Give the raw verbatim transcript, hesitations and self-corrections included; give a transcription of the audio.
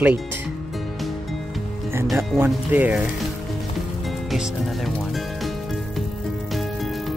Plate. And that one there is another one.